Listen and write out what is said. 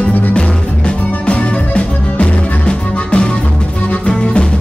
(no speech)